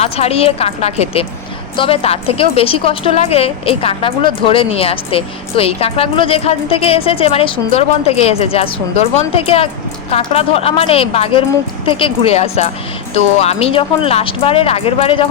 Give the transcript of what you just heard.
ছাড়িয়ে কাঁকড়া খেতে। তবে তার থেকেও বেশি কষ্ট লাগে এই কাঁকড়াগুলো ধরে নিয়ে আসতে। তো এই কাঁকড়াগুলো যেখান থেকে এসেছে, মানে সুন্দরবন থেকে এসেছে, আর সুন্দরবন থেকে কাঁকড়া ধরা মানে বাঘের মুখ থেকে ঘুরে আসা। তো আমি যখন লাস্টবারের আগের বারে যখন